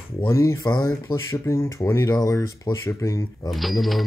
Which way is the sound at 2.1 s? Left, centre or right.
Left.